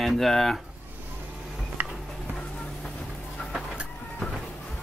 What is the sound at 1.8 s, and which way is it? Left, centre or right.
Music, right.